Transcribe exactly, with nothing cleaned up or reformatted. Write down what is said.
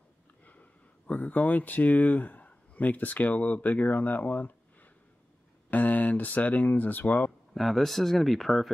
We're going to make the scale a little bigger on that one. And then the settings as well. Now this is gonna be perfect.